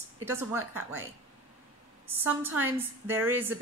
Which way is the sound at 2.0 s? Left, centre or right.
Centre.